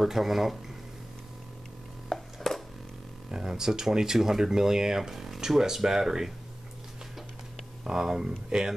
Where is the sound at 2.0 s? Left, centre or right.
Centre.